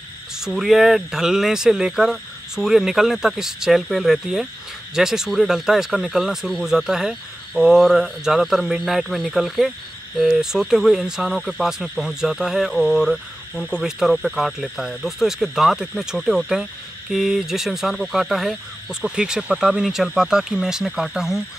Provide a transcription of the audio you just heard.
सूर्य ढलने से लेकर सूर्य निकलने तक इस चहल पहल रहती है। जैसे सूर्य ढलता है इसका निकलना शुरू हो जाता है और ज़्यादातर मिडनाइट में निकल के सोते हुए इंसानों के पास में पहुंच जाता है और उनको बिस्तरों पे काट लेता है। दोस्तों, इसके दांत इतने छोटे होते हैं कि जिस इंसान को काटा है उसको ठीक से पता भी नहीं चल पाता कि मैं इसने काटा हूँ।